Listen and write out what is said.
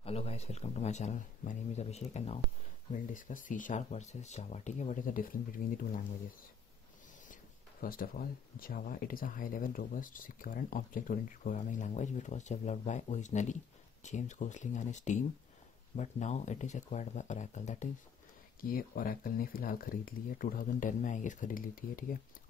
Hello guys, welcome to my channel. My name is Abhishek and now we'll discuss C# versus Java. ठीक है, what is the difference between the two languages? First of all, Java, it is a high level, robust, secure and object oriented programming language which was developed by originally James Gosling and his team, but now it is acquired by Oracle. That is कि ये Oracle ने फ़िलहाल ख़रीद ली है, 2010 में I guess ख़रीद ली थी, ठीक है।